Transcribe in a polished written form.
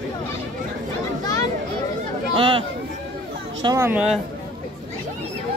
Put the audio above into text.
Ha, Şamamı?